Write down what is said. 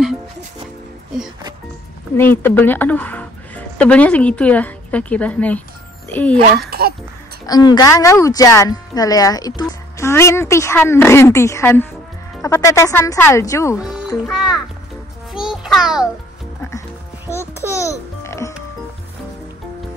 Nih tebelnya, aduh, tebelnya segitu ya kira-kira nih. Iya. Enggak hujan kali ya. Itu rintihan-rintihan. Apa tetesan salju tuh.